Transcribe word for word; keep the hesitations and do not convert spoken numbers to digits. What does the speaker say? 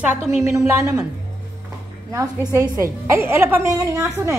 Sa miminum la naman. Naos kay Saysay. Ay, ela pa may nga aso na.